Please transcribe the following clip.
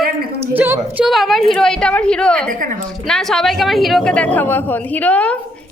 চুপ চুপ, আমার হিরো, এটা আমার হিরো। না, সবাইকে আমার হিরোকে দেখাবো এখন। হিরো।